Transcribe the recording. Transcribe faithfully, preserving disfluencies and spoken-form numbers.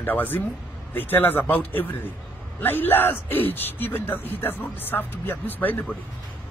Wazimu. They tell us about everything. Raila's age, even does, he does not deserve to be abused by anybody.